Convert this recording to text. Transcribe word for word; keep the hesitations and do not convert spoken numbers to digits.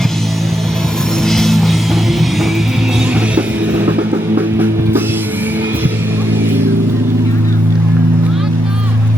(no speech)